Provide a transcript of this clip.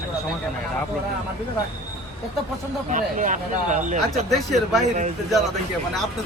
সমস্যা নাই, এটা আপলোড। আমার ভিডিওটা এত পছন্দ করে। আচ্ছা, দেশের বাইরে যারা দেখে, মানে আপনি।